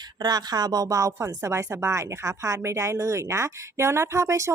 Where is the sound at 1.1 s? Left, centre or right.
Right.